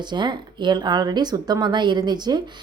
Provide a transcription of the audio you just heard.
Already சுத்தமாக தான் இருந்துச்சு.